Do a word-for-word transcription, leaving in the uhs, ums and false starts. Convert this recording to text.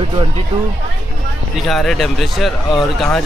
Twenty two दिखा रहे temperature. और कहाँ।